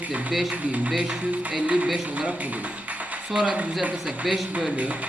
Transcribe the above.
5555 olarak buluruz. Sonra düzeltirsek 5 bölü.